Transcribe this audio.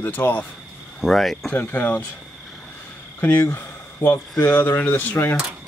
That's off. Right. 10 pounds. Can you walk the other end of the stringer?